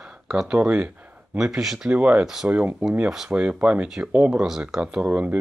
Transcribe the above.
который напечатлевает в своем уме, в своей памяти образы, которые он берет.